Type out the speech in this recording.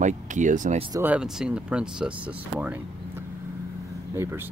Mikey is, and I still haven't seen the princess this morning. Neighbors